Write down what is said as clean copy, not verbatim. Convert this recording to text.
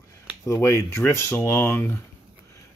For the way it drifts along.